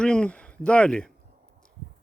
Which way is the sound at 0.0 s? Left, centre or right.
Centre.